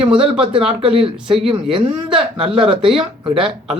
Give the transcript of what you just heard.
முதல் 10 நாட்களில் செய்யும் எந்த நல்லறத்தையும் விட.